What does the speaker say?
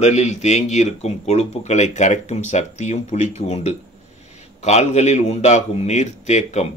உடலில் தேங்கியிருக்கும் கொழுப்புக்களை கரைக்கும் சக்தியும் புளிக்கு உண்டு. கால்களில் உண்டாகும் நீர்த்தேக்கம்,